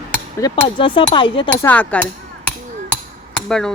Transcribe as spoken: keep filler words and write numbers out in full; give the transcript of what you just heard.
म्हणजे प- जसा पाहिजे तसा आकार बनवून.